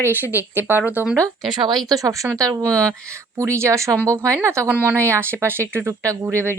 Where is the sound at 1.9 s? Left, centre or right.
Right.